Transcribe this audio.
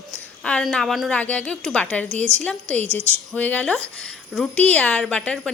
আর নামানোর আগে আগে একটু বাটার দিয়েছিলাম। তো এই যে হয়ে গেল রুটি আর বাটার।